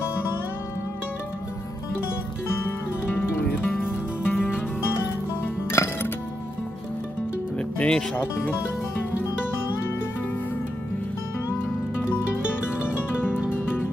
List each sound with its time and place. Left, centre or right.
3.2 s music: left
7.5 s music: centre
12.8 s music: left